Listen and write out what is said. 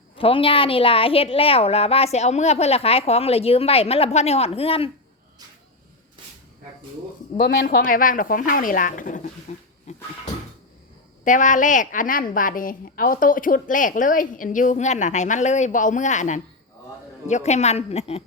ของย่านี่ล่ะเฮ็ดแล้วล่ะว่าสิเอาเมื่อเพิ่นละขายของละยืมไว้มันละพอในหอดเฮือน บ่แม่นของไอ้ว่างดอกของเฮานี่ล่ะ แต่ว่าแลกอันนั้นบาดนี้เอาโต๊ะชุดแรกเลยอันอยู่เฮือนน่ะให้มันเลยบ่เอาเมื่ออันนั้น ยกให้มัน